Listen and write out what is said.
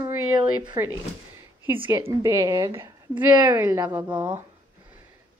Really pretty. He's getting big. Very lovable.